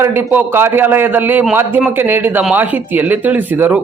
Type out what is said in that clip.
Depot ಕಾರ್ಯಾಲಯದಲ್ಲಿ ಮಾಧ್ಯಮಕ್ಕೆ ನೀಡಿದ ಮಾಹಿತಿಯಲ್ಲಿ ತಿಳಿಸಿದರು.